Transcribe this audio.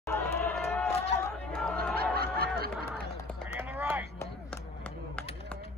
Ready on the right.